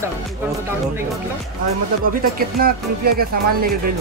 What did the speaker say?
Okay, okay. और मतलब अभी तक कितना रुपया के सामान लेके गए?